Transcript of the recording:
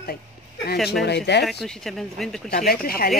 الثمن يكون شي ثمن زوين باش كلشي ياخذها. الحال.